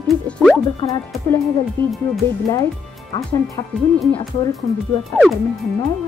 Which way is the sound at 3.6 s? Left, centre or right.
Centre.